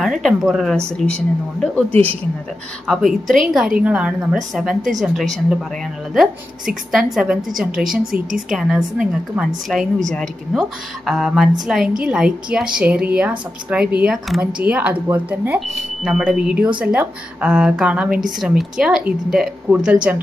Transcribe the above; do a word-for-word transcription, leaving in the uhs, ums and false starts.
Temporal resolution എന്നുകൊണ്ട് ഉദ്ദേശിക്കുന്നത്. അപ്പോൾ ഇത്രയും കാര്യങ്ങളാണ് നമ്മുടെ സെവൻത്ത് ജനറേഷനിൽ പറയാനുള്ളത്. Sixth and seventh generation C T scanners നിങ്ങൾക്ക് മനസ്സിലായി എന്ന് വിചാരിക്കുന്നു. മനസ്സിലായെങ്കിൽ ലൈക്ക് ചെയ്യുക, ഷെയർ ചെയ്യുക, സബ്സ്ക്രൈബ് ചെയ്യുക, കമൻറ്റ് ചെയ്യുക. അതുപോലെ തന്നെ നമ്മുടെ വീഡിയോസ് എല്ലാം കാണാൻ വേണ്ടി ശ്രമിക്കുക. ഇതിന്റെ കൂടുതൽ ജനറേഷൻ.